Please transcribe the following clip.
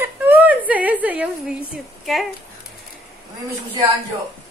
Oh, saya-saya, visit ka. Namimiss ko si Anjo.